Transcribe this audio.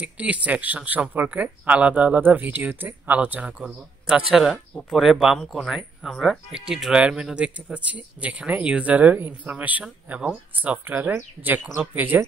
প্রত্যেকটি সেকশন সম্পর্কে আলাদা আলাদা ভিডিওতে আলোচনা করব। তাছাড়া উপরে বাম কোনায় আমরা একটি ড্রয়ার মেনু দেখতে পাচ্ছি, যেখানে ইউজারের ইনফরমেশন এবং সফটওয়্যারের যে কোনো পেজে।